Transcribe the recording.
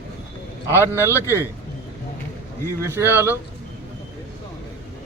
6 నెలలకి ఈ విషయాలు.